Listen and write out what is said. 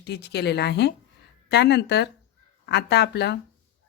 Stitch केलेला आहे. त्यानंतर आता आपलं.